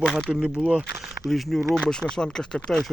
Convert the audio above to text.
Багато не було, лижню робиш, на санках катаєшся.